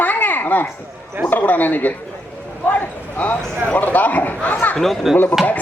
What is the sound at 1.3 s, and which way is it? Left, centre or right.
A man's voice, left.